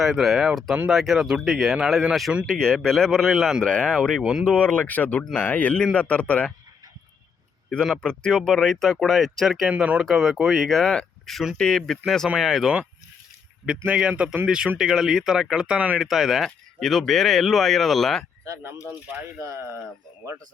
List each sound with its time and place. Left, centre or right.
0.0 s speech: centre
1.7 s speech: centre
2.5 s a man's voice: centre
3.7 s a man's voice: centre
4.2 s speech: centre
4.4 s a man's voice: centre
8.0 s a man's voice: centre
9.6 s speech: centre
10.0 s a man's voice: centre
13.7 s speech: centre
16.0 s speech: centre
18.4 s speech: right